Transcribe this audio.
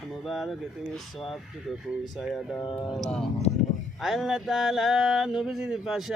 মুবারকে তুমি সওয়াবটুকু পৌঁছায়া দাও। আল্লাহ তাআলা নবীজির পাশে।